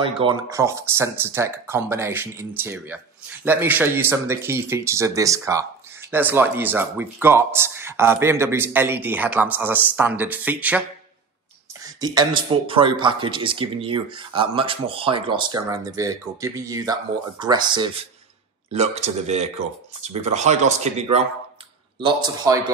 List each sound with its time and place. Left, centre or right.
0.0 s speech: centre
11.8 s speech: centre